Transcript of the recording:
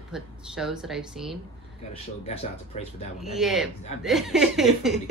Put shows that I've seen. Got to shout out to Praise for that one. Yeah. That man is different.